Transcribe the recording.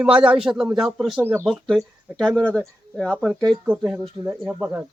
माझ्या आयुष्यातला म्हणजे हा प्रसंग बघतोय, कॅमेरा आपण कैद करतोय ह्या गोष्टीला. ह्या बघा.